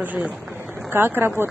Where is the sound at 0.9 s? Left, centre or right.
Right.